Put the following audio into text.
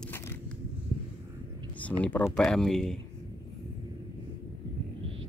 Sniper PM iki.